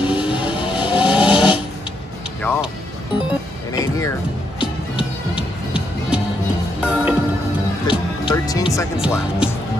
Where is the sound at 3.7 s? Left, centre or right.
Centre.